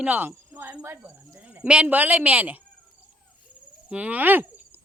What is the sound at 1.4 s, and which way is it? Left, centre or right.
Cricket, centre.